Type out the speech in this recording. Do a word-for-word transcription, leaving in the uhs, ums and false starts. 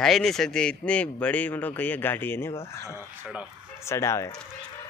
जा ही नहीं सकते, इतनी बड़ी मतलब ये गाड़ी है नहीं बा। हाँ, सड़ा। सड़ा है।